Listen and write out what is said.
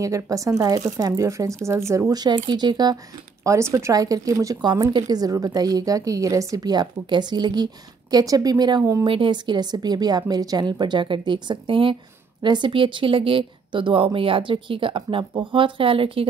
अगर पसंद आए तो फैमिली और फ्रेंड्स के साथ ज़रूर शेयर कीजिएगा और इसको ट्राई करके मुझे कमेंट करके ज़रूर बताइएगा कि ये रेसिपी आपको कैसी लगी। केचप भी मेरा होममेड है, इसकी रेसिपी अभी आप मेरे चैनल पर जाकर देख सकते हैं। रेसिपी अच्छी लगे तो दुआओं में याद रखिएगा, अपना बहुत ख्याल रखिएगा।